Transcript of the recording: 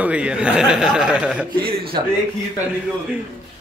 हो गई है। खीर इंशाल्लाह। एक खीर पेंडिंग हो गई।